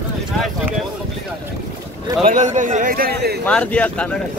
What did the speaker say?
मार दिया कान.